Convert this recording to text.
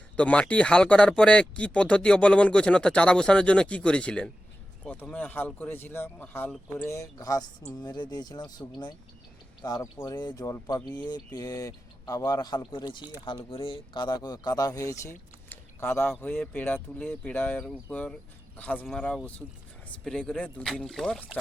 তো মাটি হাল করার পরে কি পদ্ধতি অবলম্বন করেছেন, অর্থাৎ চারা বসানোর জন্য কি করেছিলেন? প্রথমে হাল করেছিলাম, হাল করে ঘাস মেরে দিয়েছিলাম শুকনায়। তারপরে জল পাবিয়ে আবার হাল করেছি। হাল করে কাদা কাদা হয়েছে, কাদা হয়ে পেড়া তুলে পেড়ার উপর ঘাস মারা ওষুধ স্প্রে করে দুদিন পর।